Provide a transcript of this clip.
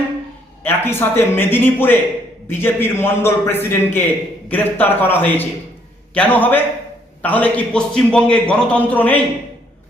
একই সাথে মেদিনীপুরে বিজেপির মণ্ডল প্রেসিডেন্টকে গ্রেফতার করা হয়েছে। কেন হবে? তাহলে কি পশ্চিমবঙ্গে গণতন্ত্র নেই?